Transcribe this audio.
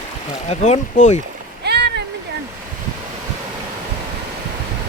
এখন কই? আর এমনি।